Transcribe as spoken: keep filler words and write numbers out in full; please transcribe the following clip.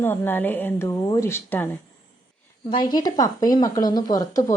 എന്ന് പറഞ്ഞാൽ എന്തോ ഒരു ഇഷ്ടമാണ്. വൈകിട്ട് പപ്പയും മക്കളും ഒന്ന് പുറത്ത് പോയി.